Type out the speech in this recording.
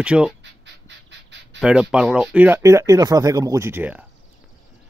Pero para ir al francés como cuchichea.